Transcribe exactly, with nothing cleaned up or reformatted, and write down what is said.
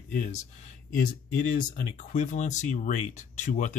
Is, is it is an equivalency rate to what